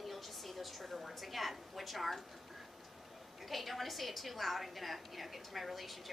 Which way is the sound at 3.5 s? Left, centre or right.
Centre.